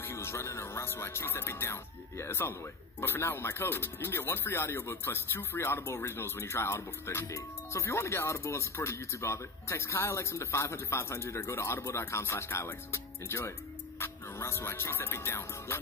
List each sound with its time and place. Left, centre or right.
0.0 s speech: left